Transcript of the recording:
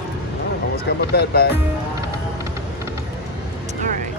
Almost got my bed back. All right.